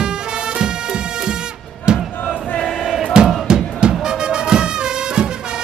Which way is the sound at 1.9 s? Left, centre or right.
Right.